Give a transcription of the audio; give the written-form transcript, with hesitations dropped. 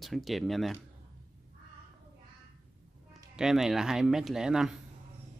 Xoắn chìm nha anh em. Cây này là 2,05 m.